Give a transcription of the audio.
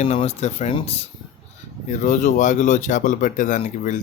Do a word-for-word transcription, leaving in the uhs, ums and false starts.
నమస్తే ఫ్రెండ్స్, ఈరోజు వాగులో చేపలు పట్టేదానికి వెళ్తే.